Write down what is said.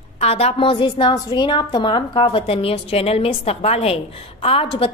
आदाब मोअज़्ज़िज़ नाज़रीन, आप तमाम का वतन न्यूज़ चैनल में इस्तकबाल है। आज।